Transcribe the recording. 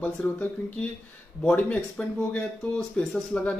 Compulsory होता है, क्योंकि बॉडी में एक्सपेंड हो गया तो स्पेसर्स लगाने।